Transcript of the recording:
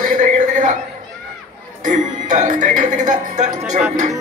धिम।